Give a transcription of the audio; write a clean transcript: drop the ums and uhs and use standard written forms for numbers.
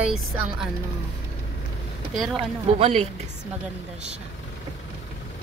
Guys, ang ano. Pero ano, Bumalik. Guys, maganda siya.